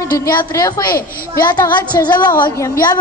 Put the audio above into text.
دنیا پرېښوې، بیا ته غږ شه، زه به غوږ یم، بیا.